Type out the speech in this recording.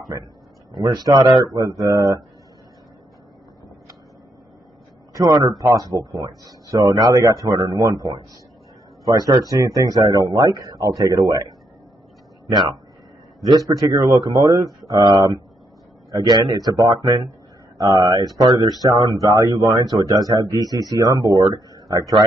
Bachmann. We're going to start out with 200 possible points. So now they got 201 points. If I start seeing things that I don't like, I'll take it away. Now, this particular locomotive, again, it's a Bachmann. It's part of their sound value line, so it does have DCC on board. I've tried